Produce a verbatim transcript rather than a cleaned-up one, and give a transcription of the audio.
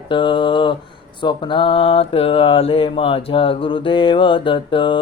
स्वप्नात आले माझ्या गुरुदेव दत्त.